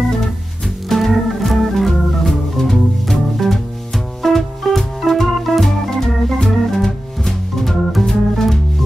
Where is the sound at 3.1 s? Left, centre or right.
Centre.